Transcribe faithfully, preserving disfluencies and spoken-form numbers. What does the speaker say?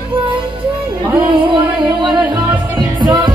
Mana suaranya Warga?